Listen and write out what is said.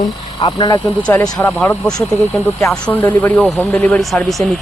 আপনারা কিন্তু চাইলে সারা ভারতবর্ষ থেকে কিন্তু cash on delivery O home delivery সার্ভিসে নিতে।